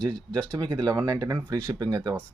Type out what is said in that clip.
Just మీకు ఇది 1199 free shipping అయితే వస్తుంది.